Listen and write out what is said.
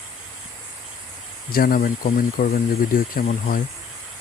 জানাবেন, কমেন্ট করবেন যে ভিডিও কেমন হয়।